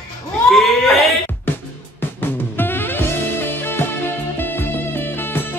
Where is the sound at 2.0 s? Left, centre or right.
Centre.